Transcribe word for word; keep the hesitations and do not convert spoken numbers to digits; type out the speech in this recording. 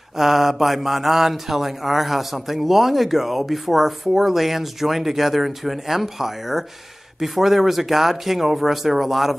Uh, by Manan telling Arha something. Long ago, before our four lands joined together into an empire, before there was a god king over us, there were a lot of